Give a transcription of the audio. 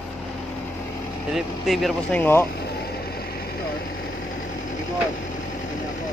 Jadi bukti biar bos nengok. Ini, Bos. Ini, Bos.